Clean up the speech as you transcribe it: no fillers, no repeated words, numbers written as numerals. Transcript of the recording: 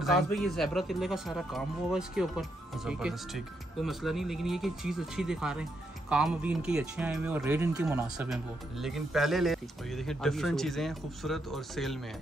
खास भाई ये ज़ेबरा तिल्ले का सारा काम हुआ है इसके ऊपर, ठीक है, कोई मसला नहीं, लेकिन ये कि चीज़ अच्छी दिखा रहे हैं, काम अभी इनके अच्छे आए हुए हैं और रेट इनके मुनासिब हैं वो। लेकिन पहले ले और ये देखिए डिफरेंट चीज़ें हैं, खूबसूरत और सेल में है।